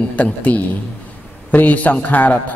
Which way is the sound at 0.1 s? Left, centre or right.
Left.